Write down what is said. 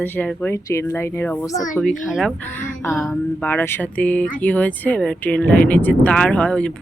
Share করি, train লাইনের অবস্থা খুবই খারাপ। বারাসাতে কি হয়েছে, ট্রেন লাইনের যে তার হয়, ওই যে।